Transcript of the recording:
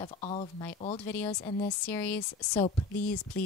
Of all of my old videos in this series, so please, please.